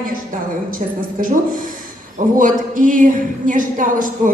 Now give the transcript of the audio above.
Не ожидала, я вам честно скажу. Вот, и не ожидала, что